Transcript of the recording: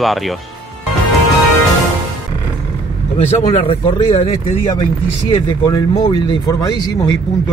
Barrios. Comenzamos la recorrida en este día 27 con el móvil de Informadísimos y Punto.